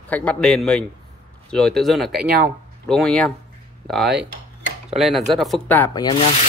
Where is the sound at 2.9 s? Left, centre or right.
Centre.